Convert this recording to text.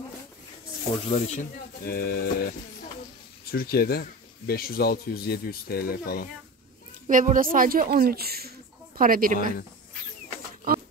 Sporcular için Türkiye'de 500, 600, 700 TL falan. Ve burada sadece 13 para birimi. Aynen.